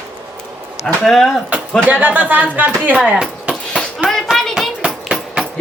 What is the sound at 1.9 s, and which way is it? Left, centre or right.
Speech, centre.